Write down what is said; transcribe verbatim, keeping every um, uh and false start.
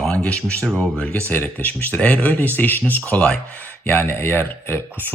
Zaman geçmiştir ve o bölge seyrekleşmiştir. Eğer öyleyse işiniz kolay. Yani eğer e, kusur